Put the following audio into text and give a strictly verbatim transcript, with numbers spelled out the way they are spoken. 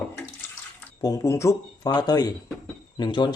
ผงปรุงซุปฟ้าเต้ย หนึ่งช้อน.